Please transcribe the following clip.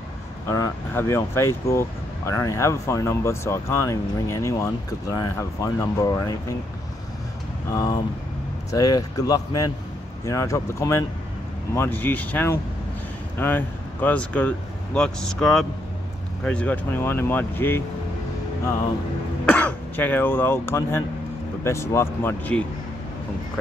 I don't have you on Facebook. I don't even have a phone number, so I can't even ring anyone because I don't have a phone number or anything. So yeah, good luck, man. You know, drop the comment on Mighty G's channel. You know, guys, go like, subscribe. Crazy Guy 21 and Mighty G. Check out all the old content. But best of luck, Mighty G. From